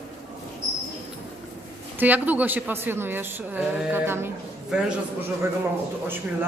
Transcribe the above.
Ty jak długo się pasjonujesz gadami? Węża zbożowego mam od 8 lat.